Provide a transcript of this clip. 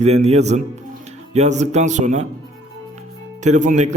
Bilgilerini yazın. Yazdıktan sonra telefonun ekran